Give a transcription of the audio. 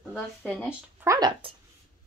The finished product.